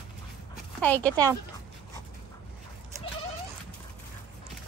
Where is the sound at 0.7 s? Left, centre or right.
Centre.